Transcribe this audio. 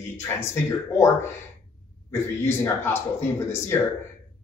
Transfigured, or if we're using our pastoral theme for this year,